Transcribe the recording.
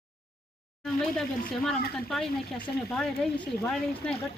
વૈદાબેન છે. અમારા મકાન પાડી નાખ્યા છે. અમે ભાડે રહેવી છે, ભાડે રહીશ નહીં.